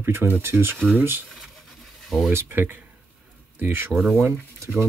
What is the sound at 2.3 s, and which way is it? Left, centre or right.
Speech, right.